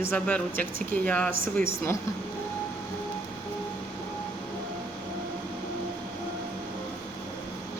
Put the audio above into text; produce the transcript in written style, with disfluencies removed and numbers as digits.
Заберуть, як тільки я свисну.